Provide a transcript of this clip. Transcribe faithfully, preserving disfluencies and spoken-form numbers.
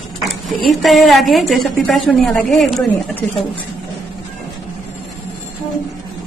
ইফতারের আগে যেসব প্রিপারেশন নেওয়া লাগে এগুলো নেওয়ার চেষ্টা করছি।